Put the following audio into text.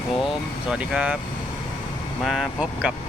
ผมสวัสดีครับ มาพบกับ